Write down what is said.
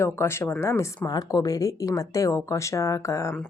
ಅವಕಾಶವನ್ನು ಮಿಸ್ ಮಾಡ್ಕೋಬೇಡಿ. ಈ ಮತ್ತೆ ಅವಕಾಶ.